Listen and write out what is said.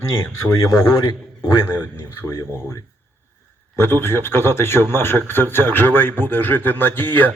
Одні в своєму горі, ви не одні в своєму горі. Ми тут, щоб сказати, що в наших серцях живе і буде жити надія.